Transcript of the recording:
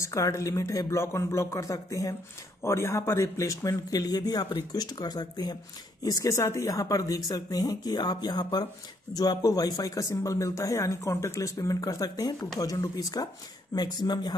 Card limit है, block unblock कर सकते हैं और यहाँ पर रिप्लेसमेंट के लिए भी आप रिक्वेस्ट कर सकते हैं। इसके साथ ही यहाँ पर देख सकते हैं कि आप यहाँ पर जो आपको वाईफाई का सिंबल मिलता है, यानी कॉन्टैक्टलेस पेमेंट कर सकते हैं, 2000 रुपीज का मैक्सिमम यहाँ।